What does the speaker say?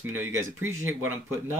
Me know you guys appreciate what I'm putting up.